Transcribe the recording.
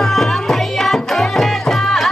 मैया।